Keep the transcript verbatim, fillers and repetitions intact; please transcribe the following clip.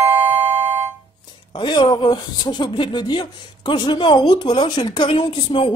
Ah oui, alors, euh, ça j'ai oublié de le dire, quand je le mets en route, voilà, j'ai le carillon qui se met en route.